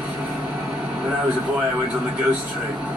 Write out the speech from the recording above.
When I was a boy, I went on the ghost train.